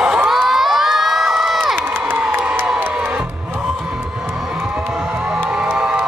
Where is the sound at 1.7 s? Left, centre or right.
Right.